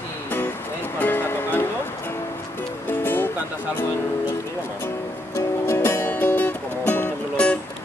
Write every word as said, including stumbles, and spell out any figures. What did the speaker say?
Y él cuando está tocando, pues tú cantas algo en nuestro idioma. Como, como por ejemplo los.